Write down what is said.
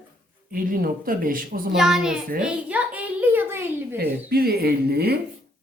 50.5. O zaman Yani burası ya 50 ya da 51. Evet, biri 50.